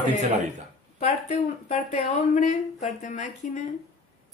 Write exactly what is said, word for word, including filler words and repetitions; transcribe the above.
Pinceladita. Parte, parte hombre, parte máquina.